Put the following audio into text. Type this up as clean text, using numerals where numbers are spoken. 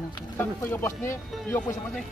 यो बस्ने, यो पैसा बस्ने।